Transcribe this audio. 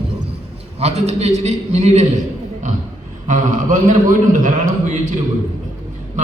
ആദ്യത്തെ PhD മിനിയുടെ അല്ലേ? അപ്പോൾ അങ്ങനെ പോയിട്ടുണ്ട്, ധാരാളം PhD പോയിട്ടുണ്ട്.